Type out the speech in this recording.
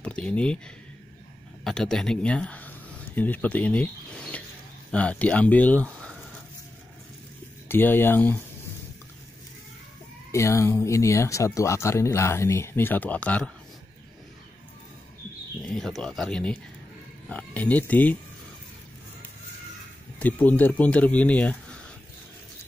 Seperti ini, ada tekniknya. Ini seperti ini. Nah, diambil dia yang ini ya, satu akar ini lah, ini satu akar, ini satu akar ini. Nah, ini dipuntir-puntir begini ya.